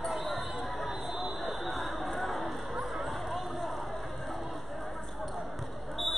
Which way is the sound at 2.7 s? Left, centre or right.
Centre.